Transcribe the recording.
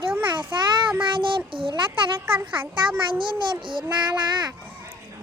Do myself. My name is รัตนกรขอนเต้า My nickname is Nara.